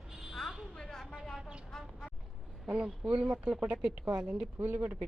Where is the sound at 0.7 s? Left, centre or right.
Centre.